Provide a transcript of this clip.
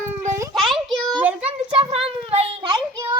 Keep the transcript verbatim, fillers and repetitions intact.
Mumbai. Thank you. Welcome Diksha from Mumbai. Thank you.